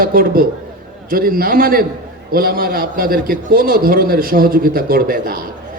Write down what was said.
করব। যদি না মানেন, ওলামারা আপনাদেরকে কোনো ধরনের সহযোগিতা করবে না।